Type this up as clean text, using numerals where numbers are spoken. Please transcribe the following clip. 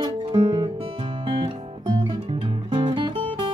(no speech)